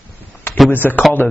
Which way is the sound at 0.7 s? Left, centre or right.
Left.